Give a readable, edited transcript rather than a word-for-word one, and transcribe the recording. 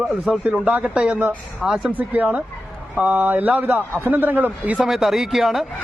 ഉത്സവത്തിൽ ഉണ്ടാകട്ടെ എന്ന് ആശംസിക്കുകയാണ്. എല്ലാവിധ അഭിനന്ദനങ്ങളും ഈ സമയത്ത് അറിയിക്കുകയാണ്.